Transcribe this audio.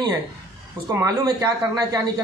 है, उसको मालूम है क्या करना है क्या नहीं करना।